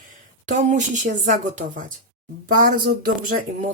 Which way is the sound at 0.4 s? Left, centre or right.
Right.